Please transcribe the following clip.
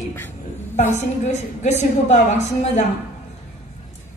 बांसिन गोसो होबा बांसिन मोजां।